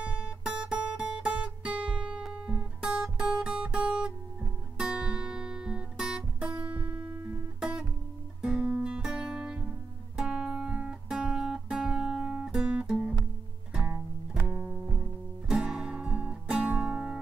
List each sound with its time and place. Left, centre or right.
0.0 s guitar: centre
4.7 s music: centre
6.6 s music: centre
8.4 s guitar: centre
13.7 s music: centre